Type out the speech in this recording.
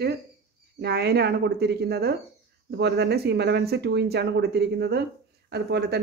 9 ആണ് കൊടുത്തിരിക്കുന്നത്. അതുപോലെ തന്നെ സീം അലവൻസ് 2 ഇഞ്ചാണ് കൊടുത്തിരിക്കുന്നത്. അതുപോലെ തന്നെ.